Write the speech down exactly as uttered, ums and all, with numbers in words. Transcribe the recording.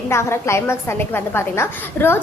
ஆகிற கிளைமேக்ஸ் அன்னைக்கு வந்து பார்த்தீங்கன்னா ரோஜா.